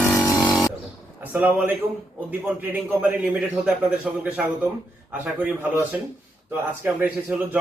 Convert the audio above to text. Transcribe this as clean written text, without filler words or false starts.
আসসালামু আলাইকুম, উদ্দীপন trading company limited হতে আপনাদের সকলকে স্বাগতম। আশা করি ভালো আছেন। তো আজকে আমরা এসেছি হলো।